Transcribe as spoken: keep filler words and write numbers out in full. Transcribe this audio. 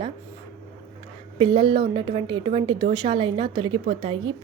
పిల్లల్లో ఉన్నటువంటి ఎటువంటి దోషాలైనా తొలగిపోతాయి.